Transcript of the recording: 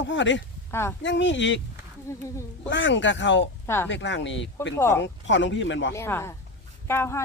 พ่อดิ ค่ะ ยังมีอีก ล่างกับเขา ค่ะ เลขล่างนี่เป็นของพ่อน้องพี่แม่นบ่ แม่นค่ะ 9 5